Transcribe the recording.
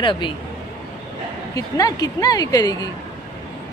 अभी कितना कितना अभी करेगी?